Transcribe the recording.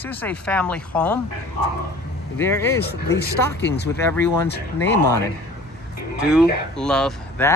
This is a family home. There is the stockings with everyone's name on it. Do love that.